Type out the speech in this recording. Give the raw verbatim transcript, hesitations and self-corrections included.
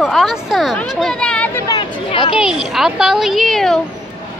Awesome. I'm gonna go to the other bouncy house. Okay, I'll follow you.